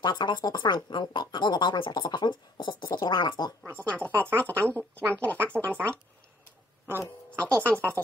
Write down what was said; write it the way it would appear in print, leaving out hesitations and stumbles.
Glad solder, that's fine. But at the end of the day, everyone sort of gets their preference. This is just literally the way I like to do it. Right, so now to the third side. So again, just run a little bit of flux all down the side. And then, so do the same as the first two.